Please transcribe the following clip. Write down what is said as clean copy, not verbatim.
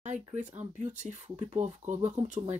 Hi, great and beautiful people of God. Welcome to my